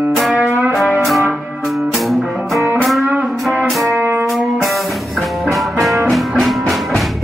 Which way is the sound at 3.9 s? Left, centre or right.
Right.